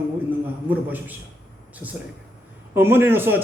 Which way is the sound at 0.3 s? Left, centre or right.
Centre.